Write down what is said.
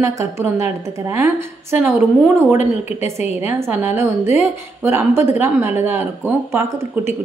நான் கற்பூரம் தான் எடுத்துக்கிறேன். ஸோ நான் ஒரு 3 ஓடல் கிட்டே செய்கிறேன். ஸோ அதனால் வந்து ஒரு 50 கிராம் மேலே தான் இருக்கும். பார்க்கறதுக்கு குட்டி.